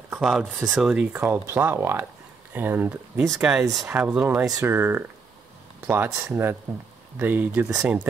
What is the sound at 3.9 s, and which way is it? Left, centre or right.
Speech, centre.